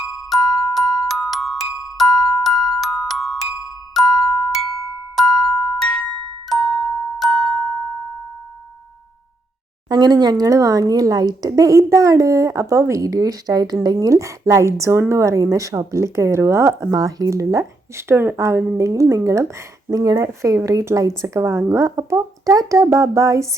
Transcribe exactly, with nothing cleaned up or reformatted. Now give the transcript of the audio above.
അങ്ങനെ ഞങ്ങൾ വാങ്ങിയ ലൈറ്റ് ദേ ഇതാണ്. അപ്പോൾ വീഡിയോ ഇഷ്ടമായിട്ടുണ്ടെങ്കിൽ ലൈറ്റ് സോൺ എന്ന് പറയുന്ന ഷോപ്പിൽ കയറുക, മാഹിയിലുള്ള. ഇഷ്ടം ആവുന്നുണ്ടെങ്കിൽ നിങ്ങളും നിങ്ങളുടെ ഫേവറേറ്റ് ലൈറ്റ്സൊക്കെ വാങ്ങുക. അപ്പോൾ ടാറ്റ, ബൈ.